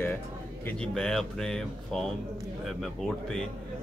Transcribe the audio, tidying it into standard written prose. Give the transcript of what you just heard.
है कि जी मैं अपने फॉर्म, मैं वोट पे।